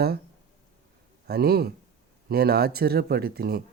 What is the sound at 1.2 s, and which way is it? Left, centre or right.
Speech, right.